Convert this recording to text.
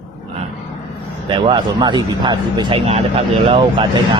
นะ แต่ว่าส่วนมากที่ผิดพลาดคือไปใช้งานได้พักเดียวแล้วการใช้งาน